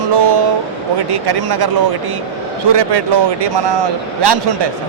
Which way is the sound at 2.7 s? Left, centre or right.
Right.